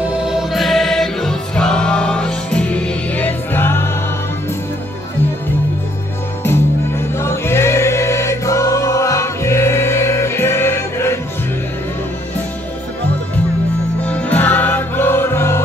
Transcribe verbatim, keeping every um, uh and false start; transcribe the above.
Ratunek ludzkości jest dan. Do niego, a nie jeden krzyż. Na